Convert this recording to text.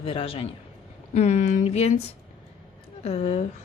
Wyrażenie. Więc.